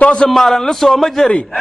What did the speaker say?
Toose maalin la sooma jeri.